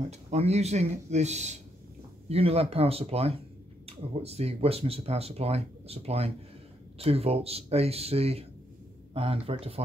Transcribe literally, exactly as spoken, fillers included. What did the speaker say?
Right, I'm using this Unilab power supply, what's the Westminster power supply, supplying two volts A C and rectified.